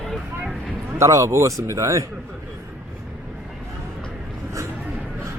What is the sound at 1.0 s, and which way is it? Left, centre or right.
Speech, right.